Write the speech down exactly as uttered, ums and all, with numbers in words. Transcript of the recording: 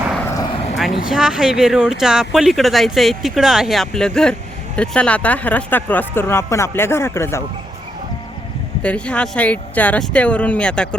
आणि ह्या हायवे रोडच्या पलीकडं जायचं आहे, तिकडं आहे आपलं घर. तर चला, आता रस्ता क्रॉस करून आपण आपल्या घराकडं जाऊ. तर ह्या साईडच्या रस्त्यावरून मी आता.